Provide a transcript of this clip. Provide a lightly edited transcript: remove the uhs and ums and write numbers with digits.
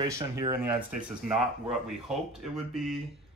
Here in the United States is not what we hoped it would be.